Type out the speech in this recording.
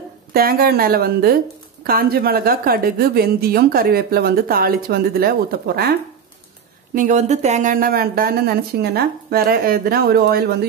தேங்காய் எண்ணெயில் வந்து காஞ்ச மிளகா, கடுகு, வெந்தயம், கறிவேப்பிலை வந்து தாளித்து வந்து இதில் ஊற்ற போகிறேன். நீங்கள் வந்து தேங்காய் எண்ணெய் வேண்டான்னு நினச்சிங்கன்னா வேறு எதுனா ஒரு ஆயில் வந்து.